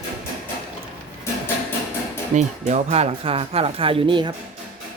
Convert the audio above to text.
นี่เดี๋ยวผ้าหลังคาผ้าหลังคาอยู่นี่ครับ